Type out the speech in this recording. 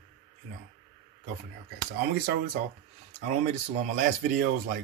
you know, go from there. Okay, so I'm gonna get started with this haul. I don't want to make this too long. My last video was like